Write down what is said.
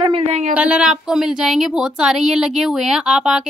मिल जाएंगे, कलर आपको मिल जाएंगे बहुत सारे, ये लगे हुए हैं, आप आके।